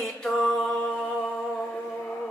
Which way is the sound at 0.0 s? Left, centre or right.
Centre.